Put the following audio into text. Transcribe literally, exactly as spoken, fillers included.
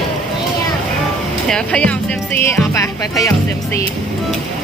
เดี๋ยวเขย่าเซียมซีเอาไปไปเขย่าเซียมซี